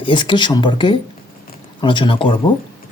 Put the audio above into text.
Scale সম্পর্কে আলোচনা করব।